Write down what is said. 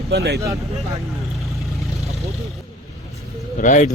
ఇబ్బంది అవుతుంది. రైట్.